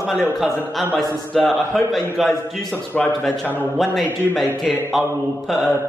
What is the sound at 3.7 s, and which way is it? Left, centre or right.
Speech, centre.